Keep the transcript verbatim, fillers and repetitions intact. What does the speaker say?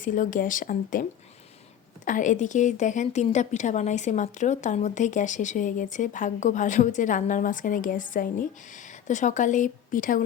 Gas আনতে। আর এদিকে দেখেন তিনটা পিঠা বানাইছে মাত্র, তার মধ্যেই গ্যাস শেষ হয়ে গেছে। ভাগ্য ভালো যে রান্নার মাঝখানে গ্যাস যায়নি। তো সকালে পিঠাগুলো।